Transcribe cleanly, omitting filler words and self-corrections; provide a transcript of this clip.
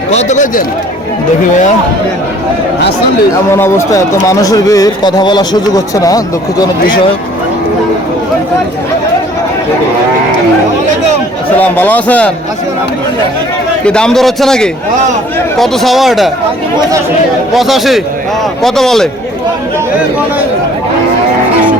কত কইছেন? দেখি ভাইয়া, এমন অবস্থা, এত মানুষের ভিড়, কথা বলার সুযোগ হচ্ছে না, দুঃখজনক বিষয়। আসসালাম, ভালো আছেন? কি দাম দর হচ্ছে নাকি? কত চাওয়া এটা? 85। কত বলে?